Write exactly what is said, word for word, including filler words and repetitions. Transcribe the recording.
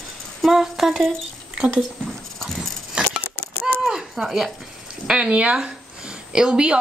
My contest, contest, contest. Ah, so yeah, and yeah, it will be all.